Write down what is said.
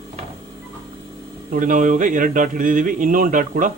ನೋಡಿ, ನಾವು ಇವಾಗ ಎರಡು ಡಾಟ್ ಹಿಡಿದಿದ್ದೀವಿ. ಇನ್ನೊಂದು ಡಾಟ್ ಕೂಡ.